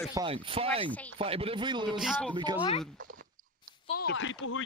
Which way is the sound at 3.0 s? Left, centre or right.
Right.